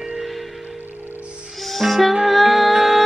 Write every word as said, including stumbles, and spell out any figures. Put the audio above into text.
So.